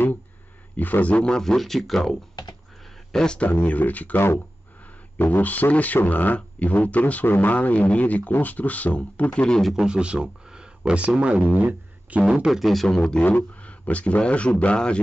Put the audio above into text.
E fazer uma vertical. Esta linha vertical eu vou selecionar e vou transformá-la em linha de construção. Por que linha de construção? Vai ser uma linha que não pertence ao modelo, mas que vai ajudar a